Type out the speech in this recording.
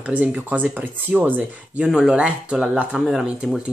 Per esempio Cose Preziose, io non l'ho letto, la trama è veramente molto